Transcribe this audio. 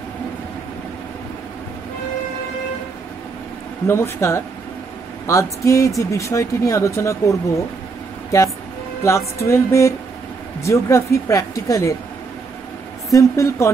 নমস্কার, আজকে যে বিষয়টি নিয়ে আলোচনা করব ক্লাস 12-এর জিওগ্রাফি প্র্যাকটিক্যালের সিম্পল।